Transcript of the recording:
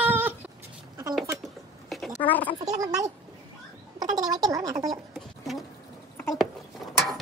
Asan yung isa? Mama, sa kilag magbali. Importante na yung white mo, may atong tuyo. Sakto ni.